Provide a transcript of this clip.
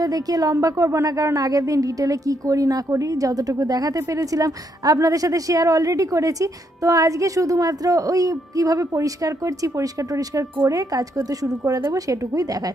দেখিয়ে লম্বা করবো না, কারণ আগের দিন ডিটেলে কি করি না করি যতটুকু দেখাতে পেরেছিলাম আপনাদের সাথে শেয়ার অলরেডি করেছি। তো আজকে শুধুমাত্র ওই কীভাবে পরিষ্কার করছি, পরিষ্কার টরিষ্কার করে কাজ করতে শুরু করে দেবো সেটুকুই দেখাচ্ছি।